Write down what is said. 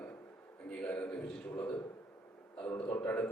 അംഗീകാരം ലഭിച്ചിട്ടുള്ളത്. അതുകൊണ്ട് തൊട്ടടുത്ത.